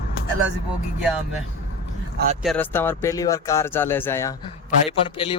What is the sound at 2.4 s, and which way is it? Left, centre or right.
A man's voice, centre.